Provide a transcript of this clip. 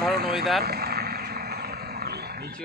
অসাধারণ ওয়েদার। নিচে।